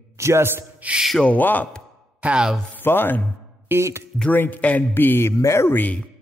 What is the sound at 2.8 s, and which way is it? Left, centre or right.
Speech, left.